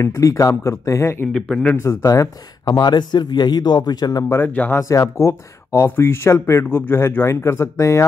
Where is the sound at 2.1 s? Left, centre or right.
Left.